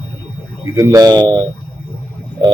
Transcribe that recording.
ಇದನ್ನ.